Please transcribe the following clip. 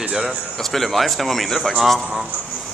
Tidigare? Jag spelade i MIF när jag var mindre faktiskt. Ja.